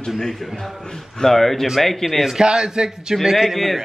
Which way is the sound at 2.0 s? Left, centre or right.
Centre.